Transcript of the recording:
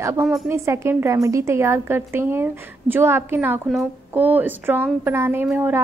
अब हम अपनी सेकंड रेमेडी तैयार करते हैं जो आपके नाखूनों को स्ट्रॉन्ग बनाने में और।